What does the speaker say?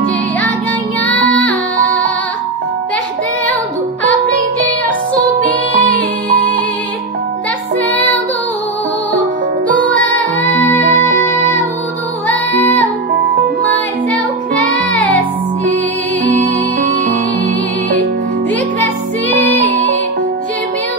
A ganhar, perdendo, aprendi a subir, descendo, doeu, doeu, mas eu cresci e cresci.